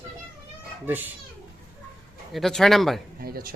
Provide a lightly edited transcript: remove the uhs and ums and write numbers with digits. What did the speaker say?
বেশ, এটা 6 নাম্বার। হ্যাঁ, এটা।